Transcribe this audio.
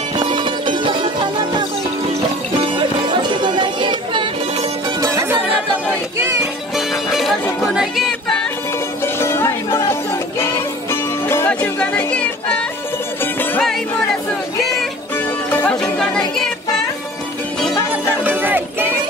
Pay murasunki, pachukanaykipaq, pay murasunki, pachukanaykipaq, patamunayki.